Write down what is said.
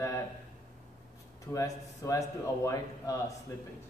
as to avoid slippage.